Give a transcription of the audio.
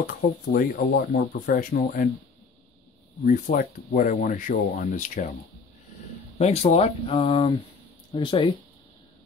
Hopefully a lot more professional and reflect what I want to show on this channel. Thanks a lot. Like I say,